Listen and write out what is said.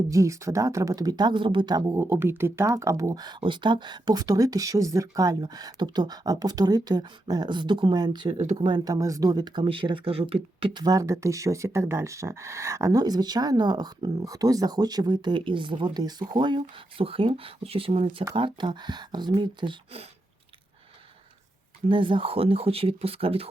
Дійства, да? Треба тобі так зробити, або обійти так, або ось так, повторити щось зеркально, тобто повторити з документами, з довідками, ще раз кажу, підтвердити щось і так далі. Ну і, звичайно, хтось захоче вийти із води сухою, сухим. От щось у мене ця карта, розумієте ж, не хоче відпускати.